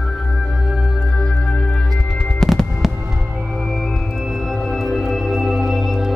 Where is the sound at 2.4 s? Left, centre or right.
Centre.